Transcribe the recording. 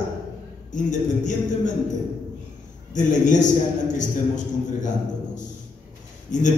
Independientemente de la iglesia en la que estemos congregándonos.